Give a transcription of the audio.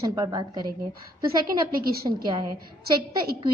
पर बात करेंगे। तो सेकंड एप्लीकेशन क्या है? Check the.